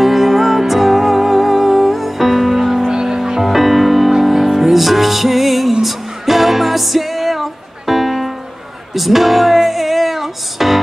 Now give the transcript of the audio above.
Your door. 'Cause I can't help myself. There's nowhere else.